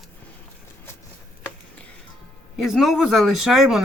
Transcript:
І знову залишаємо.